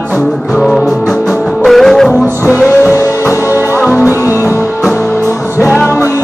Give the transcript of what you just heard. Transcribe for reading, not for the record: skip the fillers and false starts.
To go. Oh, tell me, tell me.